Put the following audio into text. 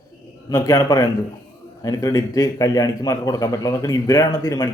എന്നൊക്കെയാണ് പറയുന്നത്. അതിന് ക്രെഡിറ്റ് കല്യാണിക്ക് മാത്രം കൊടുക്കാൻ പറ്റില്ല എന്നൊക്കെ ഇവരാണ് തീരുമാനിക്കുന്നത്.